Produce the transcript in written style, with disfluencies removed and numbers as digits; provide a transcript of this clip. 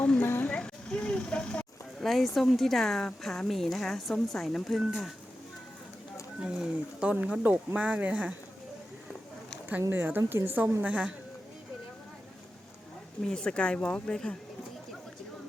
มนะคะ ไร่ส้มธิดาผาหมีนะคะ ส้มสายน้ำผึ้งค่ะ นี่ต้นเขาดกมากเลยนะคะ ทางเหนือต้องกินส้มนะคะ มีสกายวอล์กด้วยค่ะ